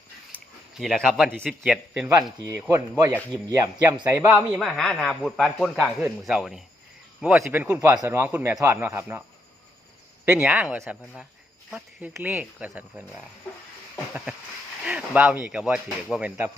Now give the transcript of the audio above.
นี่แหละครับวันที่ 17 เป็นวันที่คนบ่อยากยิ้มแย้มแจ่มใส บ่าวมีมาหาหน้าบูดปานคนค้างคืนมื้อเช้านี่ บ่ว่าสิเป็นคุณพ่อสนองคุณแม่ทอดเนาะครับเนาะ เป็นหยังว่าซั่นเพิ่นว่า บ่ถืกเลขว่าซั่นเพิ่นว่า บ่าวมีก็บ่ถืก บ่แม่นแต่